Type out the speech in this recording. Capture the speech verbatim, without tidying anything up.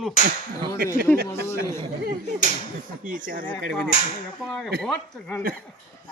ಈ ಚಾರ್ಜ್ ಕಡೆ ಬಂದಿತ್ತು. ಯಪ್ಪ, ಹೋತ್.